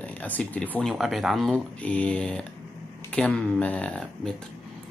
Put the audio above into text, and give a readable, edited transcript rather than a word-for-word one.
اسيب تليفوني وابعد عنه كام متر.